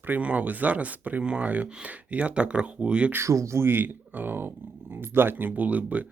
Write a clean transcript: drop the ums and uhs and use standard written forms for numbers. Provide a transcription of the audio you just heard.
Сприймав і зараз сприймаю. Я так рахую, якщо ви здатні були би.